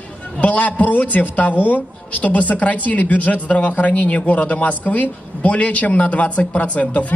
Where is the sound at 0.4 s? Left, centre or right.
Left.